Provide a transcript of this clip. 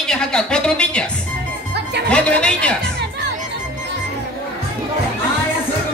Niñas acá, cuatro niñas. Cuatro niñas.